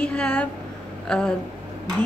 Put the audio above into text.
Have.